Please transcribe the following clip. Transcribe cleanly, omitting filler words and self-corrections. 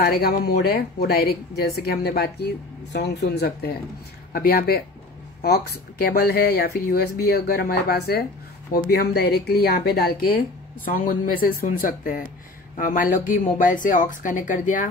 Saregama mode है वो direct, जैसे कि हमने बात की, सॉन्ग सुन सकते हैं। अब यहाँ पे ऑक्स केबल है या फिर USB अगर हमारे पास है, वो भी हम डायरेक्टली यहाँ पे डाल के सॉन्ग उनमें से सुन सकते हैं। मान लो कि मोबाइल से ऑक्स कनेक्ट कर दिया।